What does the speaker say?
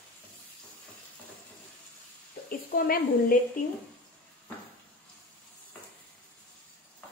तो इसको मैं भून लेती हूँ।